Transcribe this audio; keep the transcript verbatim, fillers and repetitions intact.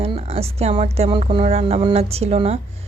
আজকে আমার তেমন কোনো রান্নাবান্না ছিল না।